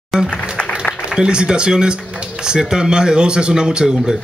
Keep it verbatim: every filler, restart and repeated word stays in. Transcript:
Felicitaciones, si están más de dos es una muchedumbre.